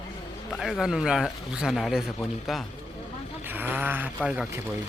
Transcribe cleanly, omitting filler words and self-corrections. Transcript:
빨간 우산 아래서 보니까 다 빨갛게 보이죠.